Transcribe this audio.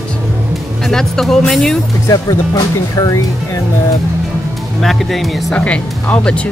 And that's the whole menu? Except for the pumpkin curry and the macadamia salad. Okay, all but two.